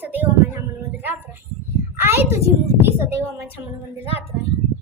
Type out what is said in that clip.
सदैव माझ्या मनमंदिरात राही. आई तुझी मूर्ती सदैव माझ्या मनमंदिरात राही.